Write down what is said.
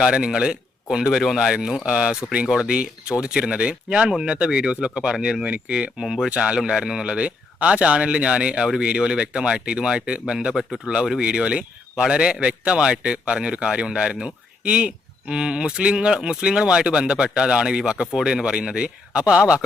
നിങ്ങൾ കൊണ്ടുവരുമെന്നായിരുന്നു സുപ്രീം കോടതി ചോദിച്ചിരുന്നത്. ഞാൻ മുന്നത്തെ വീഡിയോസിലൊക്കെ പറഞ്ഞിരുന്നു എനിക്ക് മുമ്പ് ഒരു ചാനൽ ഉണ്ടായിരുന്നു എന്നുള്ളത്. ആ ചാനലിൽ ഞാൻ ഒരു വീഡിയോയിൽ വ്യക്തമായിട്ട് ഇതുമായിട്ട് ബന്ധപ്പെട്ടിട്ടുള്ള ഒരു വീഡിയോയിൽ വളരെ വ്യക്തമായിട്ട് പറഞ്ഞൊരു കാര്യം ഉണ്ടായിരുന്നു. ഈ മുസ്ലിങ്ങളുമായിട്ട് ബന്ധപ്പെട്ടതാണ് ഈ വഖഫ് ബോർഡ് എന്ന് പറയുന്നത്. അപ്പോൾ ആ വഖഫ്